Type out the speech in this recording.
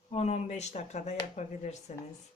10-15 dakikada yapabilirsiniz.